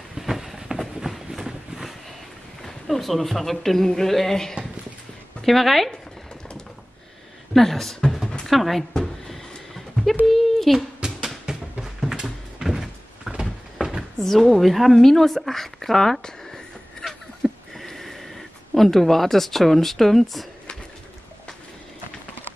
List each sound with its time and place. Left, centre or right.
0.1 s vehicle: centre
2.6 s a man's voice: centre
7.5 s a man's voice: centre
8.3 s a sound: centre
10.2 s speech: centre
11.2 s cupboard open or close: centre
12.6 s door: centre
13.4 s cupboard open or close: centre
14.2 s a woman's voice: centre
17.0 s a sound: centre